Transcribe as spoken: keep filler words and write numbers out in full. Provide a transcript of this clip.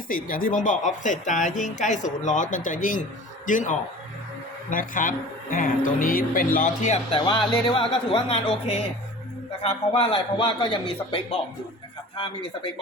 สิบ อย่างที่ผมบอก offset จะยิ่งใกล้ศูนย์ล้อมันจะยิ่งยื่นออก นะครับ อ่า ตรงนี้เป็นล้อเทียบ แต่ว่าเรียกได้ว่าก็ถือว่างานโอเค นะครับ เพราะว่าอะไร เพราะว่าก็ยังมีสเปคบอกอยู่นะครับ ถ้าไม่มีสเปค